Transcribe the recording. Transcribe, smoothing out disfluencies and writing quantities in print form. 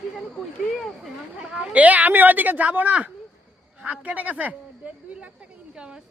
এ আমি ওইদিকে যাব না, হাত কেটে গেছে। 1.5-2 লাখ টাকা ইনকাম আছে।